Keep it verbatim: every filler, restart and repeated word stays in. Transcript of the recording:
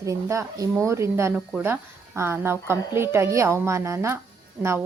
ಇದರಿಂದ ಈ ಮೂರಿಂದನೂ ಕೂಡ ನಾವು ಕಂಪ್ಲೀಟಾಗಿ ಅವಮಾನನ ನಾವು.